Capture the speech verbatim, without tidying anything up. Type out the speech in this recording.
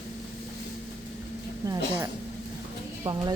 น่าจะ ปองละ